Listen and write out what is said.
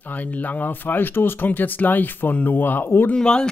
Ein langer Freistoß kommt jetzt gleich von Noah Odenwald.